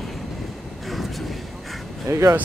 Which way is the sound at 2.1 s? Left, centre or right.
Right.